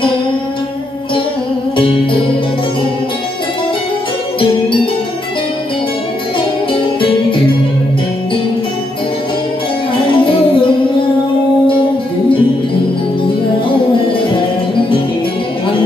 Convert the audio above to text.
Hai đứa thương nhau chỉ biết nhìn nhau e thẹn. Anh.